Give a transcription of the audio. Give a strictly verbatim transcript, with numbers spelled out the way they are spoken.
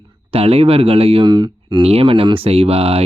தலைவர்களையும் நியமனம் செய்வாய்.